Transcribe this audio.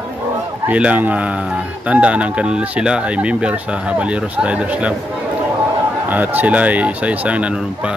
Bilang tanda ng kanila sila ay member sa Jaballeros Riders Club at sila ay isa-isang nanunumpa.